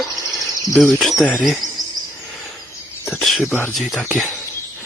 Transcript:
Były cztery. Te trzy bardziej takie.